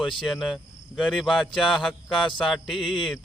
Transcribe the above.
उपोषण गरिबाच्या हक्कासाठी.